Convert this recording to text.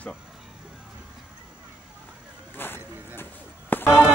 Go ahead with them.